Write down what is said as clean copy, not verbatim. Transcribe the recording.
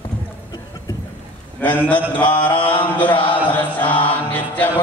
गन्धद्वारां दुराधर्षां.